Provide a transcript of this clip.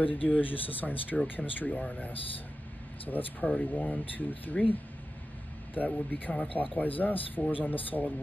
Way to do is just assign stereochemistry R and S. So that's priority 1, 2, 3. That would be counterclockwise S. 4 is on the solid.